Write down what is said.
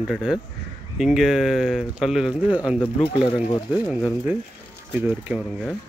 100. இங்கே கல்லுலேருந்து அந்த blue colour அங்கே வருது, அங்கேருந்து இது வரைக்கும் வருங்க.